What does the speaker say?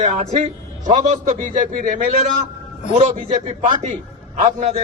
আছি। সমস্ত বিজেপির এমএলএরা, পুরো বিজেপি পার্টি আপনাদের।